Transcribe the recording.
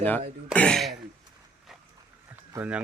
ഞാൻ.